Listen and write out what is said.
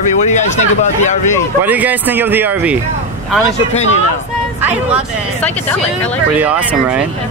What do you guys think about the RV? What do you guys think of the RV? Honest opinion now. I love it. Psychedelic. I like Pretty awesome, right?